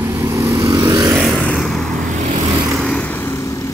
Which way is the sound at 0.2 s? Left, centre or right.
Right.